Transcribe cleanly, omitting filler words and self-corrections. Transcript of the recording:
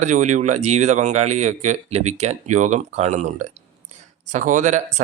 ജോലിയുള്ള ജീവിത പങ്കാളിയൊക്കെ ലഭിക്കാൻ യോഗം കാണുന്നുണ്ട്. സഹോദര.